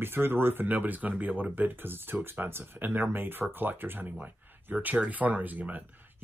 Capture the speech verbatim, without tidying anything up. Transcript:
Be through the roof and nobody's gonna be able to bid 'cause it's too expensive. And they're made for collectors anyway. You're a charity fundraising event.